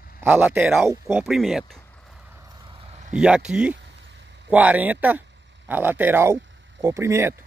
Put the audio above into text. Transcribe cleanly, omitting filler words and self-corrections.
A lateral comprimento. E aqui 40 a lateral comprimento.